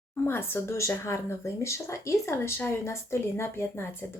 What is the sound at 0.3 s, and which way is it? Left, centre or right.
A woman's voice, left.